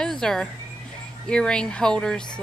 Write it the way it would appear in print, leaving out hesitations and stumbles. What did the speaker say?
Those are earring holders.